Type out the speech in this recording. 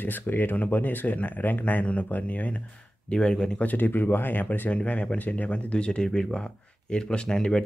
यसको 8 हुनुपर्ने, यसको ऱ्याङ्क 9 हुनुपर्ने होइन। डिभाइड गर्ने कतिचोटि रिपिट भयो, यहाँ पनि 75, यहाँ पनि 75 भने दुईचोटि रिपिट भयो। 8 + 9 डिभाइड।